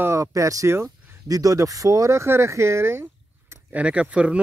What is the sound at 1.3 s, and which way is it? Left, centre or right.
Speech, right.